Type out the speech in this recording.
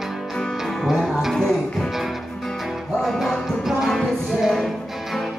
When I think of what the prophet said.